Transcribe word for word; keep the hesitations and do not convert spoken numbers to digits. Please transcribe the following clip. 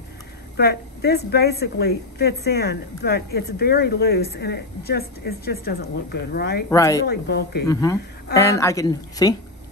But this basically fits in, but it's very loose and it just, it just doesn't look good, right? Right. It's really bulky. Mm-hmm. Um, and I can, see?